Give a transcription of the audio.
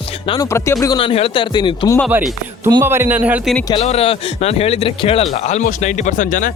ನಾನು ಪ್ರತಿಯೊಬ್ಬರಿಗೂ ನಾನು ಹೇಳ್ತಾ ಇರ್ತೀನಿ, ತುಂಬ ಬಾರಿ ತುಂಬ ಬಾರಿ ನಾನು ಹೇಳ್ತೀನಿ. ಕೆಲವರು ನಾನು ಹೇಳಿದರೆ ಕೇಳಲ್ಲ, ಆಲ್ಮೋಸ್ಟ್ 90% ಜನ.